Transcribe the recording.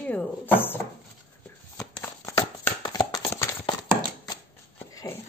Shields. Okay.